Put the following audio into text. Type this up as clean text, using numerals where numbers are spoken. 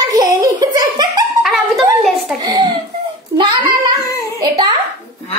খেয়ে নিয়েছে। আর আমি তোমার লেজটা খেয়ে। না না না, এটা।